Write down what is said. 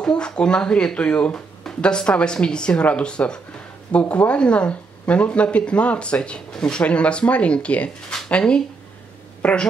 Духовку, нагретую до 180 градусов, буквально минут на 15, потому что они у нас маленькие, они прожарятся.